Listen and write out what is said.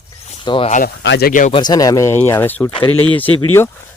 તો હાલ આ જગ્યા ઉપર છે ને અમે અહીંયા હવે શૂટ કરી લઈએ છીએ વિડીયો.